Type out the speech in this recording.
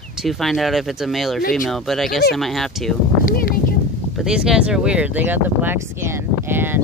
To find out if it's a male or female, but I guess I might have to. But these guys are weird. They got the black skin and